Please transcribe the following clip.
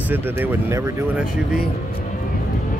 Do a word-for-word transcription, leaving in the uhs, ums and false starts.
Said that they would never do an S U V.